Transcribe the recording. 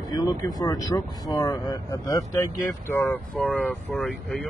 If you're looking for a truck for a birthday gift or for a